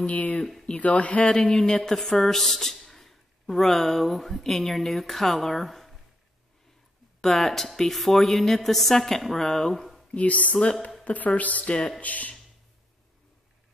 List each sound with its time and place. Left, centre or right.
0.0 s a woman's voice: left
1.2 s a woman's voice: centre
7.2 s a woman's voice: centre
10.1 s a woman's voice: left
10.5 s speech: left
11.1 s a woman's voice: left
11.6 s speech: left
12.0 s a woman's voice: left